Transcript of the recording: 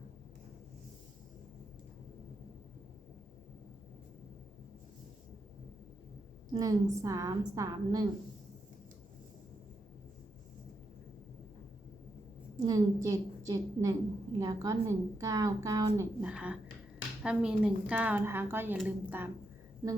1331 1771แล้วก็1991นะคะ ถ้ามี19นะคะ ก็อย่าลืมตาม